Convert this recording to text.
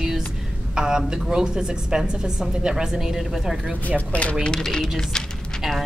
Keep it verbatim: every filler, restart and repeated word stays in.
Um, the growth is expensive is something that resonated with our group. We have quite a range of ages and.